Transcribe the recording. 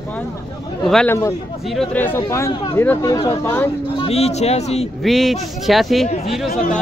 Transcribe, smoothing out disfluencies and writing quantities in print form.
Mobile number? 0305 0305 2086 2086 0।